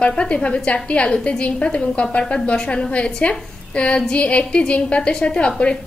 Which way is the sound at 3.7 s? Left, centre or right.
Left.